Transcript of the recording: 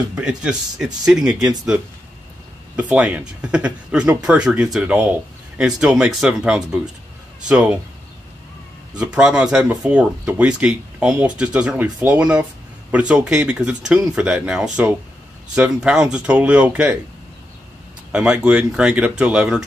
It's sitting against the flange. There's no pressure against it at all, and it still makes 7 pounds of boost. So there's a problem I was having before. The wastegate almost just doesn't really flow enough, but it's okay because it's tuned for that now. So 7 pounds is totally okay. I might go ahead and crank it up to 11 or